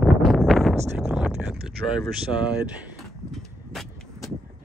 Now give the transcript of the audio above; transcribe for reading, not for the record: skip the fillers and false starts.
Let's take a look at the driver's side.